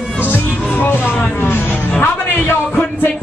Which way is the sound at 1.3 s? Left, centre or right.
Left.